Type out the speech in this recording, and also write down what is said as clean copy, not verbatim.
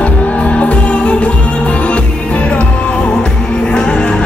For the one who leave it all behind.